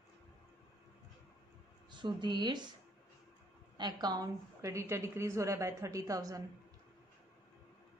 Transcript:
Sudhir's account creditor decrease हो रहा है बाय 30,000।